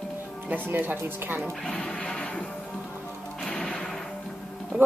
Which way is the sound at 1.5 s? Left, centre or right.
Centre.